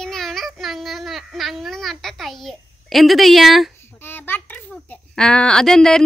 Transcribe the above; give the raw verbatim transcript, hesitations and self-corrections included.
ഞങ്ങൾ നട്ട തൈ. എന്ത് തയ്യാ? Butter fruit. ആ, അതെന്തായിരുന്നു?